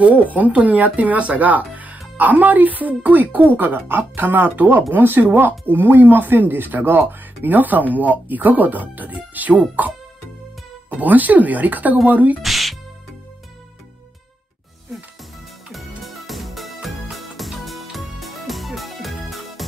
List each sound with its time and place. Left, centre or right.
0.1 s speech: right
4.6 s speech: right
4.9 s speech: right
7.9 s speech: right
12.4 s music: centre
16.0 s music: centre